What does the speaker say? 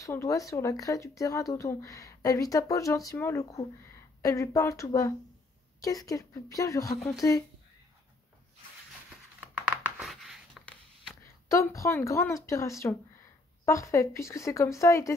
Son doigt sur la crête du ptéranodon. Elle lui tapote gentiment le cou. Elle lui parle tout bas. Qu'est-ce qu'elle peut bien lui raconter? Tom prend une grande inspiration. Parfait, puisque c'est comme ça, il